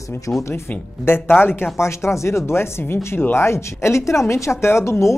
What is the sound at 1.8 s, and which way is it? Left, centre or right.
Speech, left.